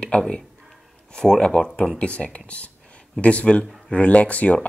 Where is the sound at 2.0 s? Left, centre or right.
Left.